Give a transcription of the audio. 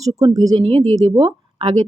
কিছুক্ষণ ভেজে নিয়ে দিয়ে দেবো আগে।